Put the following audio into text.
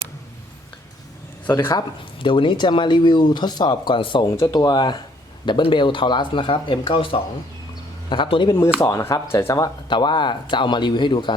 สวัสดีครับ เดี๋ยววันนี้จะมารีวิวทดสอบก่อนส่งเจ้าตัว Double Bell Taurus นะครับ M92 นะครับ ตัวนี้เป็นมือสองนะครับ แต่ว่าจะเอามารีวิวให้ดูกัน